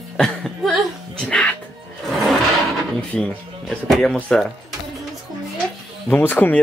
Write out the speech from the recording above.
De nada. Enfim, eu só queria mostrar. Vamos comer. Vamos comer.